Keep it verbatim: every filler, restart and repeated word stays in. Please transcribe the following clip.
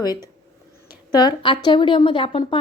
तर आजच्या व्हिडिओमध्ये आपण.